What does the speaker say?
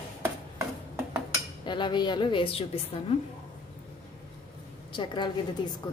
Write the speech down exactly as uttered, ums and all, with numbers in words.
ఎలా వేయాలో వేసి చూపిస్తాను. చక్రాల గిద్ద తీసుకుందాం.